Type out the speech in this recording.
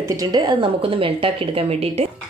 എടുത്തിട്ടുണ്ട്. അത് നമുക്കൊന്ന് മെൽട്ടാക്കി എടുക്കാൻ വേണ്ടിയിട്ട്.